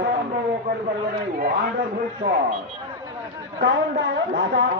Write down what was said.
ସମ୍ଭବ କରିପାରିବ ନାହିଁ। Wonderful shot. Countdown.